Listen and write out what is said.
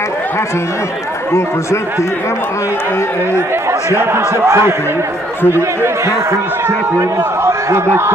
Hatton will present the MIAA Championship Trophy to the A-Conference champion, the